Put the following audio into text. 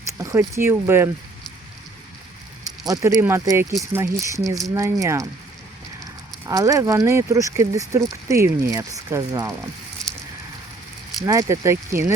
Хотів би отримати якісь магічні знання, але вони трошки деструктивні, я б сказала. Знаєте, такі.